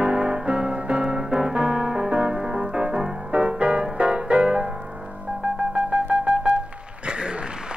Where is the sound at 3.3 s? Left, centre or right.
Right.